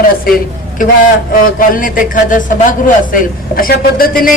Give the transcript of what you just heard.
असेल किंवा कॉलनीत एखादं सभागृह असेल, अशा पद्धतीने.